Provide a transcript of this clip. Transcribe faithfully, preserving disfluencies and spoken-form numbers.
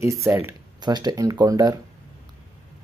Is Salt first encounter.